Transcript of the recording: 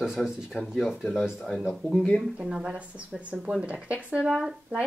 Das heißt, ich kann hier auf der Leiste einen nach oben gehen. Genau, weil das das mit Symbol mit der Quecksilberleiste.